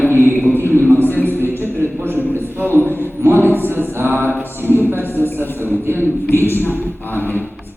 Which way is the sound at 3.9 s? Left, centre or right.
Right.